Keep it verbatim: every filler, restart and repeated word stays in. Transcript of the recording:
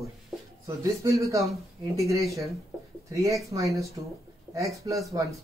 So this will become integration three x minus two x plus one.